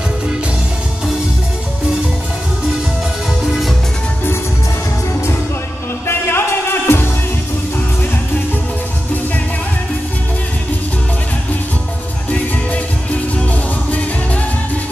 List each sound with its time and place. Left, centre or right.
6.0 s music: left